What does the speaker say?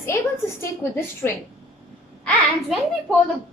It's able to stick with the string. And when we pour the